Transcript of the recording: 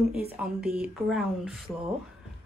Is on the ground floor.